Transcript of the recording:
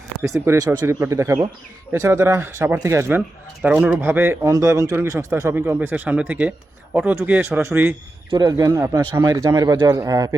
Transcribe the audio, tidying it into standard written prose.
Receive করে সরাসরি প্লটটি দেখাবো। এছাড়া যারা সাভার থেকে আসবেন তারা অনুরূপভাবে অন্ধ এবং চৌরঙ্গী সংস্থা শপিং কমপ্লেক্সের সামনে থেকে অটো যুগে সরাসরি চলে আসবেন আপনার সামাইর জামাইয়ের বাজার।